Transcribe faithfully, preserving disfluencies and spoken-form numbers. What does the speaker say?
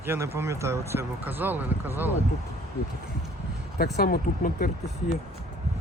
Я не пам'ятаю, оце ми казали, не казали. Ну, тут є таке. Так само тут натертість є.